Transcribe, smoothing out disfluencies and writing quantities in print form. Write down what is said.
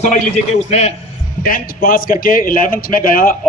समझ लीजिए कि उसने 10th पास करके 11th में गया।